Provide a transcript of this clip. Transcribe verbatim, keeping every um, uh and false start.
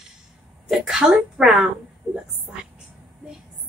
The color brown looks like this.